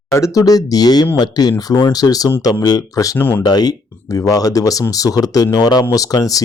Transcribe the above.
അടുത്തിടെ ദിയയും മറ്റ് ഇൻഫ്ലുവൻസേഴ്സും തമ്മിൽ പ്രശ്നമുണ്ടായി. വിവാഹ ദിവസം സുഹൃത്ത് നോറ മുസ്കാൻ.